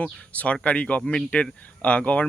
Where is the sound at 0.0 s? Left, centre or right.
Left.